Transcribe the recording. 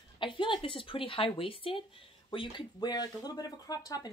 I feel like this is pretty high-waisted, where you could wear like a little bit of a crop top and